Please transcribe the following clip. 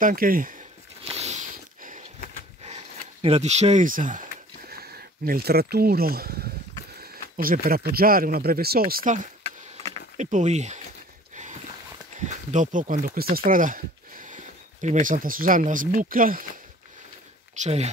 Anche nella discesa, nel tratturo, così per appoggiare una breve sosta, e poi dopo, quando questa strada prima di Santa Susanna sbucca, c'è